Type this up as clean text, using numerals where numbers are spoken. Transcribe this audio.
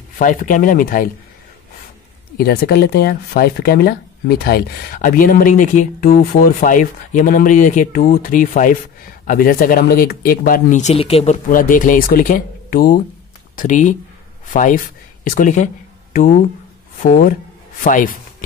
5 पे क्या मिला, मिथाइल। इधर से कर लेते हैं यार, 5 पे क्या मिला, मिथाइल। अब ये नंबरिंग देखिए 2 4 5, ये नंबरिंग देखिए 2 3 5। अब इधर से अगर हम लोग एक बार नीचे लिख के एक बार पूरा देख लें, इसको लिखें 2 3 5, इसको लिखें 2 4 5।